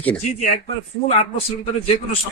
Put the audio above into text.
কিনা? জি জি, একবার ফুল 8 বছরের ভিতরে যে কোনো।